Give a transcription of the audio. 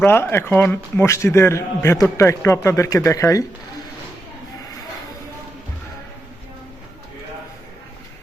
আমরা এখন মসজিদের ভেতরটা একটু আপনাদেরকে দেখাই।